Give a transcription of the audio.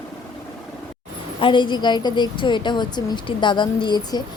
আর এই যে গাড়িটা দেখছো, এটা হচ্ছে মিষ্টির দাদান দিয়েছে।